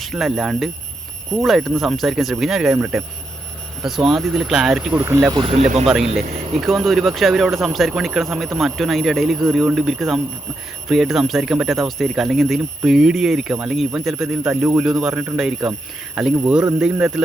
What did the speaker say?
അല്ലാണ്ട് കൂളായിട്ടൊന്ന് സംസാരിക്കാൻ ശ്രമിക്കുക. ഞാൻ ഒരു കാര്യം പറയട്ടെ, അപ്പോൾ സ്വാതി ഇതിൽ ക്ലാരിറ്റി കൊടുക്കണില്ല ഇപ്പം പറയില്ലേ. എനിക്ക് തോന്നുന്നു ഒരു പക്ഷേ അവരവിടെ സംസാരിക്കാൻ നിൽക്കുന്ന സമയത്ത് മറ്റൊന്ന് അതിന്റെ ഇടയിൽ കയറിയോണ്ട് ഇവർക്ക് ഫ്രീ ആയിട്ട് സംസാരിക്കാൻ പറ്റാത്ത അവസ്ഥയായിരിക്കാം. അല്ലെങ്കിൽ എന്തെങ്കിലും പേടിയായിരിക്കാം, അല്ലെങ്കിൽ ഇവൻ ചിലപ്പോൾ എന്തെങ്കിലും തല്ലു കൊല്ലുമെന്ന് പറഞ്ഞിട്ടുണ്ടായിരിക്കാം, അല്ലെങ്കിൽ വേറെ എന്തെങ്കിലും തരത്തിലുള്ള.